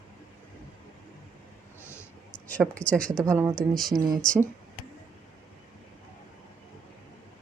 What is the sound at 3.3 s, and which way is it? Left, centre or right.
Speech, centre.